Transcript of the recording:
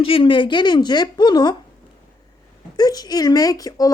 İlmeğe gelince bunu 3 ilmek